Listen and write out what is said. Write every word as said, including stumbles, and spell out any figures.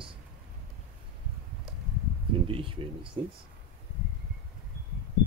Finde ich wenigstens.